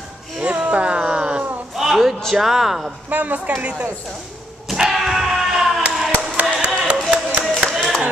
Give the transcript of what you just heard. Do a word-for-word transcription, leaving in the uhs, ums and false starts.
Epa. Good job. Vamos, Carlitos.